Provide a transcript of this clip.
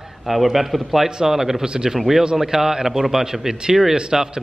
We're about to put the plates on. I've got to put some different wheels on the car, and I bought a bunch of interior stuff to